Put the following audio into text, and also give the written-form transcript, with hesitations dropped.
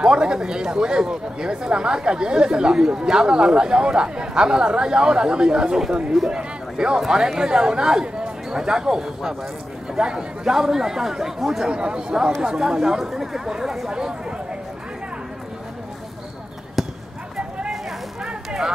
Corre que te, eso es. Llévese la marca, llévesela. Y abra la raya ahora. Abra la raya ahora, hágame caso. Vio, ahora entra en diagonal. Cachaco, Cachaco, ya abren la cancha, escúchame. Ya abren la cancha, ahora tienes que correr hacia adentro.